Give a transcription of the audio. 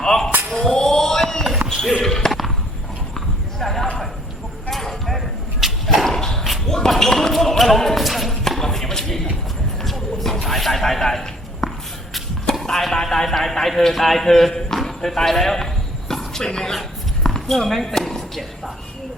ออก โอ้ย ลงแล้วลง ตายตายตายตาย ตายตายตายตายตายเธอตายเธอเธอตายแล้ว เป็นไงล่ะ เมื่อแม่งตี17สัตว์